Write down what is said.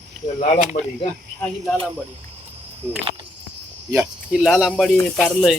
लाल आंबाडी का? हा, ही लाल आंबाडी. या. ही लाल आंबाडी, हे कारलं आहे.